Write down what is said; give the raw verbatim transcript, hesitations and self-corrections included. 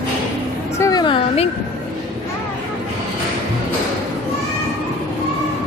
سوي ماما مين.